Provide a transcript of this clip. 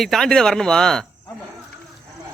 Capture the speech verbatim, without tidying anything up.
தாண்டி தான் வரணுமா?